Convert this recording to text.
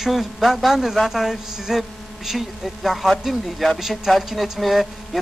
Şöyle ben de zaten size bir şey ya haddim değil ya bir şey telkin etmeye ya.